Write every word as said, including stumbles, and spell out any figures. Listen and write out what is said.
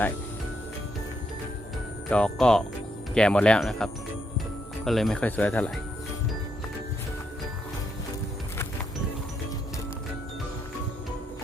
ดอกก็แก่หมดแล้วนะครับ ก็เลยไม่ค่อยสวยเท่าไหร่